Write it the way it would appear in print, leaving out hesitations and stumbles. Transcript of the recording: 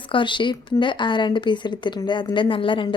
Square ഷേപ്പിന്റെ രണ്ട് piece എടുത്തിട്ടുണ്ട്. അതിന്റെ നല്ല രണ്ട്.